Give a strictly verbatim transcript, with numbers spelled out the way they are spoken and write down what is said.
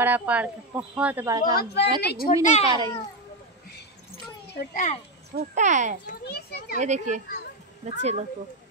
बड़ा पार्क है, बहुत बड़ा। मैं तो घूम ही नहीं पा रही हूँ। छोटा है, छोटा है। ये देखिए बच्चे लोग को।